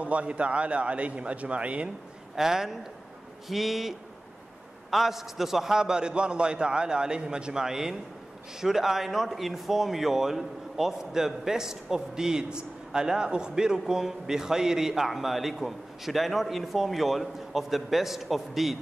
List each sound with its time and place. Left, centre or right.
0.0 s a man's voice: right
2.3 s a man's voice: centre
4.9 s a man's voice: centre